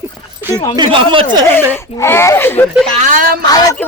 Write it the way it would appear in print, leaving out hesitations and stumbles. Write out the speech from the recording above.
మీ mummy వచ్చారండి. కాదమ్మా.